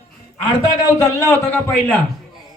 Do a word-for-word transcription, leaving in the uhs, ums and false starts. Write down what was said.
अर्धा गाव जल्ला होता का पहिला?